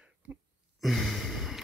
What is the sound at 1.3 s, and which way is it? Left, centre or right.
Music, centre.